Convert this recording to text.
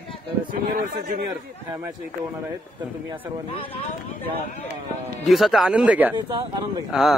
तर senior versus junior ह्या match इथे होणार आहेत. तर तुम्ही या सर्वांनी या दिवसाचा आनंद घ्या. स्पर्धेचा आनंद घ्या. हा.